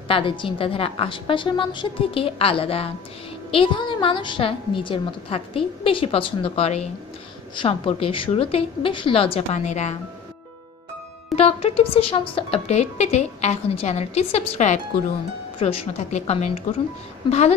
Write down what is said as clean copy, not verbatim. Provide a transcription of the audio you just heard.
তাদের চিন্তাধারা আশেপাশের মানুষের থেকে আলাদা। এই ধরনের মানুষরা নিজের মতো থাকতেই বেশি পছন্দ করে। সম্পর্কের শুরুতে বেশ লজ্জা পান এরা। ডক্টর টিপসের সমস্ত আপডেট পেতে এখনই চ্যানেলটি সাবস্ক্রাইব করুন। প্রশ্ন থাকলে কমেন্ট করুন। ভালো।